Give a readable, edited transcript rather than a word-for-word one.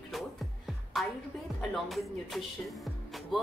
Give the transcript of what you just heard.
Growth. Ayurveda along with nutrition.